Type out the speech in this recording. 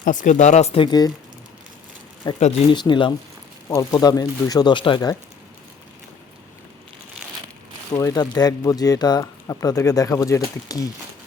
আজকে দারাজ থেকে একটা জিনিস নিলাম অল্প দামে 210 টাকায়। তো এটা দেখবো যে এটা আপনাদেরকে দেখাবো যে এটাতে কি।